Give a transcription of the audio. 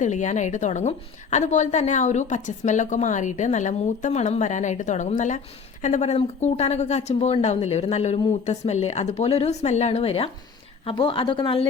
തെളിയാനായിട്ട് തുടങ്ങും. അതുപോലെ തന്നെ ആ ഒരു പച്ച സ്മെല്ലൊക്കെ മാറിയിട്ട് നല്ല മൂത്ത മണം വരാനായിട്ട് തുടങ്ങും. നല്ല എന്താ പറയുക, നമുക്ക് കൂട്ടാനൊക്കെ കാച്ചുമ്പോൾ ഉണ്ടാവുന്നില്ലേ ഒരു നല്ലൊരു മൂത്ത സ്മെല്ല്, അതുപോലെ ഒരു സ്മെല്ലാണ് വരിക. അപ്പോൾ അതൊക്കെ നല്ല